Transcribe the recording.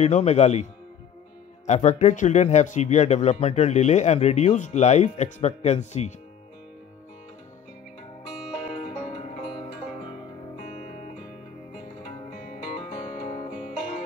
Splenomegaly. Affected children have severe developmental delay and reduced life expectancy.